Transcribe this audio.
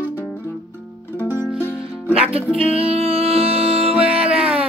Not to do what I